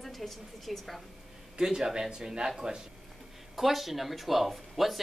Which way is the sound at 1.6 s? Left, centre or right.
Centre.